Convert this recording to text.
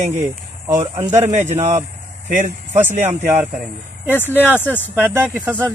और अंदर में जनाब फिर फसलें हम तैयार करेंगे। इस लिहाज से सफेदा की फसल।